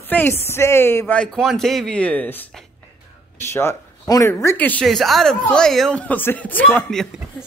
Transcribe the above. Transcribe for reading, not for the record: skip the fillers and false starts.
Face save by Quantavius. Shot. Oh, and it ricochets out of play. It almost hits Quantavius.